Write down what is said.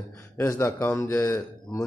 اس دا کم جے۔